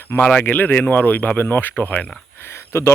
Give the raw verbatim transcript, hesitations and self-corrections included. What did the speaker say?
মারা গেলে রেণু আর ওইভাবে নষ্ট হয় না। তো।